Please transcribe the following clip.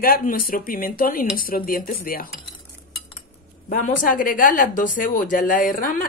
Nuestro pimentón y nuestros dientes de ajo. Vamos a agregar las dos cebollas, la de rama